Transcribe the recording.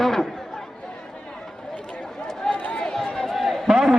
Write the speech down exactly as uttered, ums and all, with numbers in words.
மாடு.